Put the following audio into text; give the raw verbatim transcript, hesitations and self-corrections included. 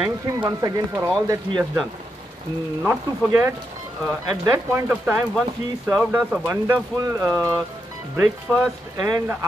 Thank him once again for all that he has done. Not to forget, uh, at that point of time, once he served us a wonderful uh, breakfast and.